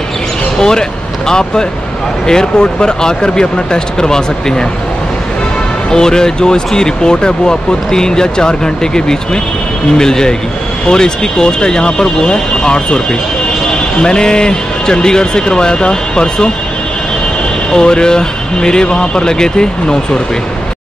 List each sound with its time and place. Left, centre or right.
0.6 s speech: left
5.9 s speech: left
14.0 s speech: left
17.7 s speech: left